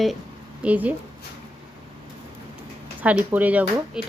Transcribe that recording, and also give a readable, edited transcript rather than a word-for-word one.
এই যে শাড়ি পরে যাব। এটা।